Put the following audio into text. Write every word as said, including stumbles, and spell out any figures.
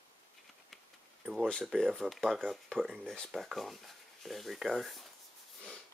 It was a bit of a bugger putting this back on. There we go.